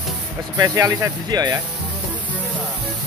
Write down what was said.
Spesialis edisi ya.